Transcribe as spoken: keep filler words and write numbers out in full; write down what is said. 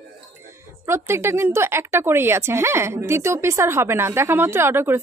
প্রত্যেকটা কিন্তু একটা করেই আছে, হ্যাঁ, দ্বিতীয় পিস আর হবে না, দেখা মাত্র অর্ডার করে।